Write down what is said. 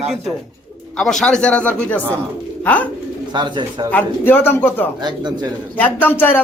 কিন্তু আবার 4500 কইতেছেন। হ্যাঁ, 4.5। আর দেওয়ার দাম কত? একদম 4000। একদম 4000।